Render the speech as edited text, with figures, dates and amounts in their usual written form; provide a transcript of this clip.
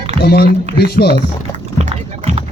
Aman Biswas.